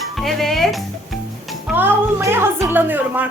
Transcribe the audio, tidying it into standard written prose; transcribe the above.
Evet. Ağa olmaya hazırlanıyorum.